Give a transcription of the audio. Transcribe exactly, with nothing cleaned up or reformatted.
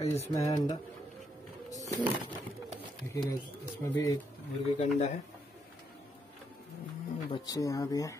इसमें है अंडा, देखिए गाइस इसमें भी एक मुर्गे का अंडा है, बच्चे यहाँ भी हैं।